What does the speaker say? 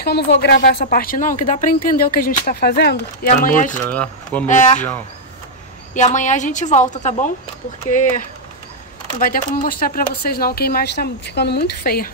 Eu não vou gravar essa parte não, que dá pra entender o que a gente tá fazendo. E amanhã Tá noite, já, ficou noite já. E amanhã a gente volta, tá bom? Porque não vai ter como mostrar pra vocês não, que a imagem tá ficando muito feia.